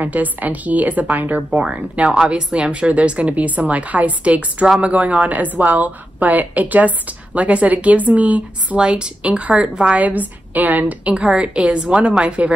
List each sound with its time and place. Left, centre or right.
0.0 s a woman's voice: right
8.7 s a woman's voice: right